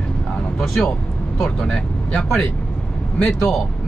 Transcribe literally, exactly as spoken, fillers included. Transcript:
あの、年を取るとね、やっぱり目と